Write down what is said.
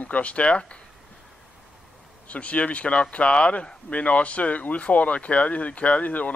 Gør stærk, som siger, at vi skal nok klare det, men også udfordrer kærlighed, kærlighed under.